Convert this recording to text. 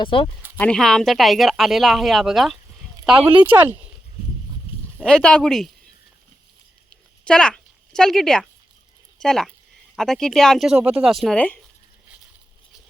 असं. आणि हा आमचा टायगर आलेला आहे. हा बघा. तागुली चल, ए तागुडी चला, चल किट्या चला. आता किट्या आमच्यासोबतच असणार आहे.